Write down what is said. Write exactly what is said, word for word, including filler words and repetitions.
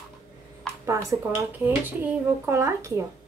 Passo cola quente e vou colar aqui, ó.